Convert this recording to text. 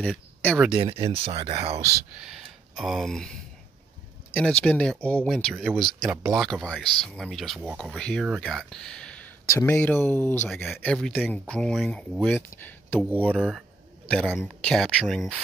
It ever did inside the house. And it's been there all winter. It was in a block of ice. Let me just walk over here. I got tomatoes. I got everything growing with the water that I'm capturing.